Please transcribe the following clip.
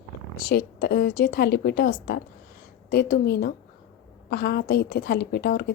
जे थालीपीठं असतात ते तुम्ही ना पहा, आता इथे थालीपीठावर.